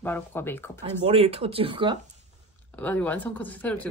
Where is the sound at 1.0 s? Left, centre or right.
Centre.